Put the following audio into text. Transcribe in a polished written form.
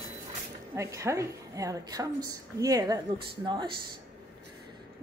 Okay, out it comes. Yeah, that looks nice.